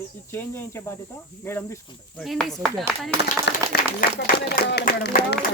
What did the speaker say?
ఇది చేంజ్ చేయించే బాధ్యత మేడం తీసుకుంటారు. నేను తీసుకుంటా ఆ పని. ఇది ఒక్క పని అయితే కావాలి మేడం.